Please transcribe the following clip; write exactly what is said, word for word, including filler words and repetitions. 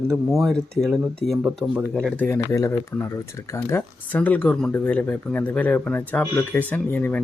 வந்து மூவாயிரத்தி எழுநூற்றி எண்பத்தொம்பது காலியிடத்துக்கான வேலை வாய்ப்புன்னு அறிவிச்சிருக்காங்க. சென்ட்ரல் கவர்மெண்ட் வேலை வாய்ப்புங்க. அந்த வேலை வாய்ப்பான job location any.